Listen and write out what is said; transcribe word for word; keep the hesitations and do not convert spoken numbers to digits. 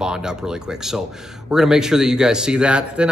Bond up really quick. So we're gonna make sure that you guys see that. Then